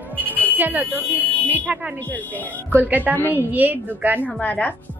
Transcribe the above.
चलो तो फिर मीठा खाने चलते हैं। कोलकाता में ये दुकान हमारा।